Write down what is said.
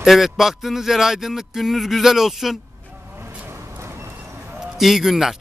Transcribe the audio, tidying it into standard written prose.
Evet, baktığınız yer aydınlık, gününüz güzel olsun. İyi günler.